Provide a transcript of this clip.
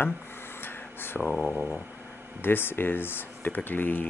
So this is typically